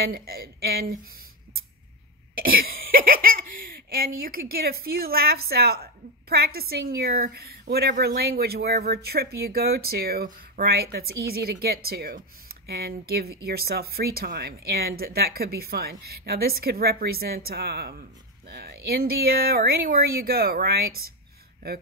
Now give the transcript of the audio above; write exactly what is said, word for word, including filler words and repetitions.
And, and, and you could get a few laughs out practicing your whatever language, wherever trip you go to, right? That's easy to get to, and give yourself free time. And that could be fun. Now this could represent, um, uh, India or anywhere you go, right?